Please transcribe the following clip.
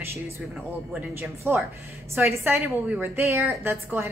Shoes. We have an old wooden gym floor. So I decided while we were there, let's go ahead.